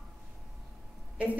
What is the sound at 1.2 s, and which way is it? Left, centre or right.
Speech, right.